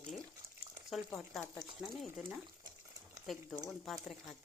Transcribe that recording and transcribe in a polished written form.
ಸ್ವಲ್ಪ ಹೊತ್ತಾದ ತಕ್ಷಣವೇ ಇದನ್ನು ತೆಗೆದು ಒಂದು ಪಾತ್ರೆಗೆ ಹಾಕಿ.